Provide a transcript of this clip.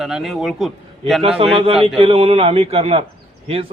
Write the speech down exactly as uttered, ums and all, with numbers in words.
जणांनी ओळखून एका त्यांना वेळेत साथ द्यावा. समाजाने केलं म्हणून आम्ही करणार हे.